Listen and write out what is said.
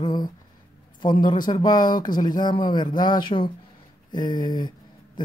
Fondo reservado, que se le llama verdacho.